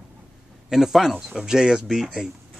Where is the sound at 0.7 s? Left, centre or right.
Centre.